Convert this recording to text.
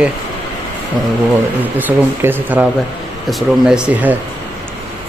और वो इस रूम कैसे ख़राब है, इस रूम में ऐसी है।